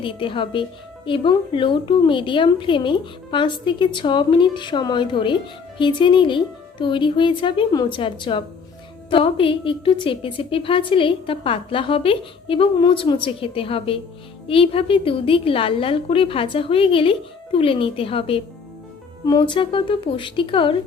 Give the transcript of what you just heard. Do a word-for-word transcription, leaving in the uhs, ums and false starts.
দিতে হবে এবং low to medium ফ্লেমে পাঁচ থেকে ছ মিনিট সময় ধরে ভেজে নিলেই তৈরি হয়ে যাবে মোচার চপ। তবে একটু চেপে চেপে ভাজলে তা পাতলা হবে এবং মুচমুচে খেতে হবে। এইভাবে দুদিক লাল লাল করে ভাজা হয়ে গেলে তুলে নিতে হবে। মোচা কত পুষ্টিকর।